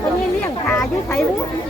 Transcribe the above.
พ่อใหญ่เลี้ยงขาอยู่ไสบุ